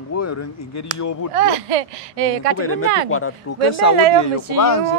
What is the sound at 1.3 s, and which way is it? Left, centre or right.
Speech, right.